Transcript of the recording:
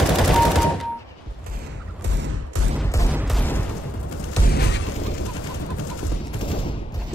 (no speech)